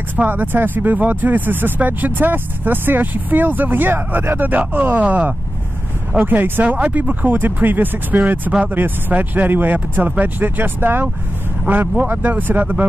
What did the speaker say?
Next part of the test we move on to is the suspension test. Let's see how she feels over here. Okay, so I've been recording previous experience about the rear suspension anyway up until I've mentioned it just now. And what I'm noticing at the moment